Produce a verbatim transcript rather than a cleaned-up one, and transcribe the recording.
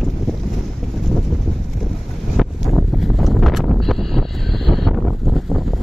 (no speech)